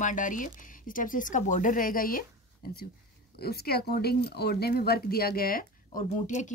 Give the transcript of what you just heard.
Demand आ रही है। इस टाइप से इसका बॉर्डर रहेगा ये, उसके अकॉर्डिंग ओढ़ने में वर्क दिया गया है और बूटियां की।